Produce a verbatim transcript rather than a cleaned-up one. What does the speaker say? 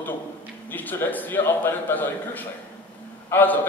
Produkten. Nicht zuletzt hier auch bei, bei solchen Kühlschränken. Also,